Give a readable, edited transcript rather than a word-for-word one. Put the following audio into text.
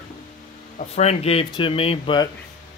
A friend gave to me, but